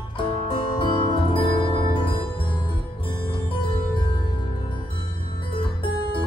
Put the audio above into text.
(no speech)